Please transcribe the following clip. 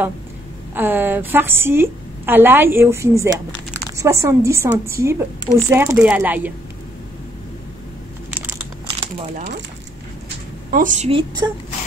Farci à l'ail et aux fines herbes. 70 centimes aux herbes et à l'ail. Voilà. Ensuite,